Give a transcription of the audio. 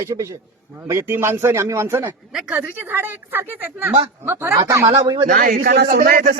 पैसे पैसे म्हणजे ती माणसं आणि आम्ही माणसं नाही. नाही, खजरीची झाडं एकसारखीच आहेत ना. मग मग फरक काय? आता मला वय नाही, एकाला सोनं येतं.